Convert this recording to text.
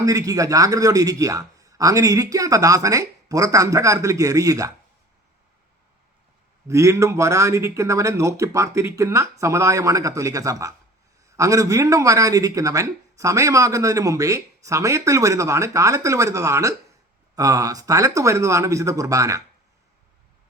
ഉണർന്നിരിക്കുക, ജാഗ്രതയോടെ ഇരിക്കുക. അങ്ങനെ ഇരിക്കാത്ത ദാസനെ പുറത്ത് അന്ധകാരത്തിലേക്ക് എറിയുക. വീണ്ടും വരാനിരിക്കുന്നവനെ നോക്കി പാർത്തിരിക്കുന്ന സമുദായമാണ് കത്തോലിക്ക സഭ. അങ്ങനെ വീണ്ടും വരാനിരിക്കുന്നവൻ സമയമാകുന്നതിന് മുമ്പേ സമയത്തിൽ വരുന്നതാണ്, കാലത്തിൽ വരുന്നതാണ്, സ്ഥലത്ത് വരുന്നതാണ് വിശുദ്ധ കുർബാന.